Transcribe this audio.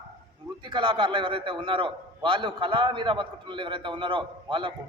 వృత్తి కళాకారులు ఎవరైతే ఉన్నారో, వాళ్ళు కళ మీద బతుకుంటున్న ఎవరైతే ఉన్నారో వాళ్ళకు.